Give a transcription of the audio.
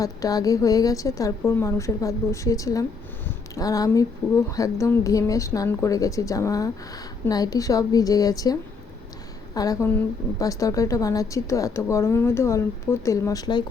ভাতটা আগে হয়ে গেছে, তারপর মানুষের ভাত বসিয়েছিলাম। আর আমি পুরো একদম ঘেমে স্নান করে গেছি, জামা নাইটি সব ভিজে গেছে। আর এখন পাঁচ তরকারিটা বানাচ্ছি, তো এত গরমের মধ্যে অল্প তেল মশলাই।